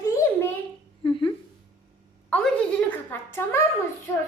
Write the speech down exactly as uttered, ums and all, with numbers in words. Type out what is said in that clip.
Değil mi? Hı hı. Ama gözünü kapat, tamam mı? Söz.